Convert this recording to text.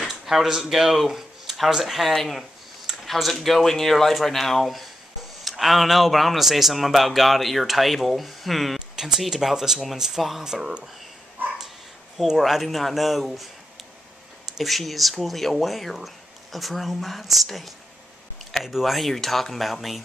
How does it go? How does it hang? How's it going in your life right now? I don't know, but I'm gonna say something about God at your table. Conceit about this woman's father. Or I do not know if she is fully aware of her own mind state. Hey, boo, I hear you talking about me.